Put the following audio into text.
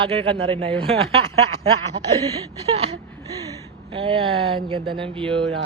Vlogger ka na rin na yun. Ayan, ganda ng view.